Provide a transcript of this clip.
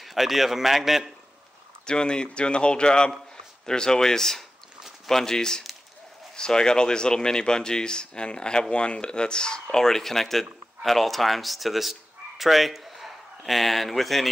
Idea of a magnet doing the whole job. There's always bungees. So I got all these little mini bungees, and I have one that's already connected at all times to this tray, and within